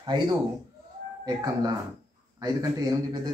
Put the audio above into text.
5 ఎక్కంలా, 5 కంటే 8 పెద్దది.